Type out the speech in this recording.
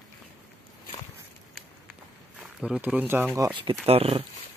Baru turun cangkok sekitar